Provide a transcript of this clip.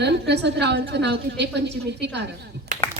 प्रसादरावांचं नाव घेते पंचमीचे कारण.